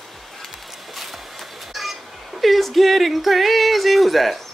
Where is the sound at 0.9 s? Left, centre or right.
Centre.